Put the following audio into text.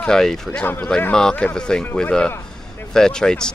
UK, for example, they mark everything with a fair trade.